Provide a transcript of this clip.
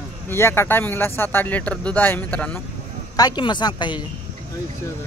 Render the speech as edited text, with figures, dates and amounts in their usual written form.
एका टायमिंगला 7-8 लिटर दूध आहे मित्रांनो. काय किंमत सांगता ह्याची? 80,000.